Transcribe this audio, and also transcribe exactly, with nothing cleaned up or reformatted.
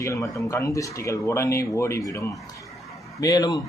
மற்றும் கண் திருஷ்டிகள் உடனே ஓடிவிடும். மேலும்.